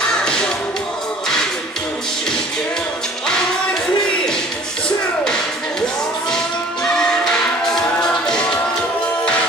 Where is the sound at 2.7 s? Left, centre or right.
Centre.